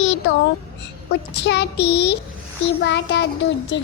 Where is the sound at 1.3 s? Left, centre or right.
Left.